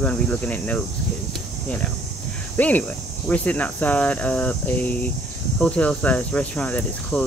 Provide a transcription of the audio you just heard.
Going to be looking at notes because, you know. But anyway, we're sitting outside of a hotel slash restaurant that is closed.